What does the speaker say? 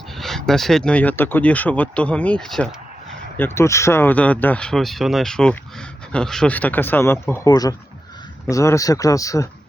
Не сильно я так одійшов від того місця, як тут ще одне щось знайшов, щось таке саме похоже. Зараз якраз.